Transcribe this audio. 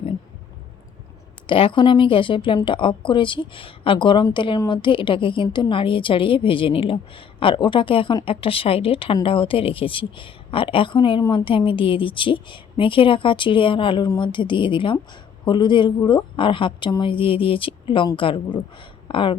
তো এখন আমি গ্যাসের ফ্লেমটা অফ করেছি আর গরম তেলের মধ্যে এটাকে কিন্তু নাড়িয়ে চাড়িয়ে ভেজে নিলাম। আর ওটাকে এখন একটা সাইডে ঠান্ডা হতে রেখেছি। আর এখন এর মধ্যে আমি দিয়ে দিচ্ছি মেখে রাখা চিড়ে আর আলুর মধ্যে দিয়ে দিলাম হলুদের গুঁড়ো আর হাফ চামচ দিয়ে দিয়েছি লঙ্কার গুঁড়ো। আর।